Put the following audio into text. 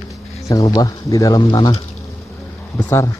Sarang lebah di dalam tanah besar.